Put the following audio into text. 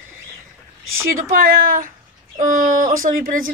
Și după aia o să vi prezint.